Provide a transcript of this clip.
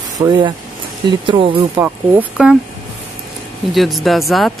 Литровая упаковка. Идет с дозатором.